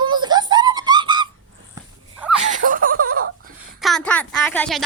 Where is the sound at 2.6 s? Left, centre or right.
Right.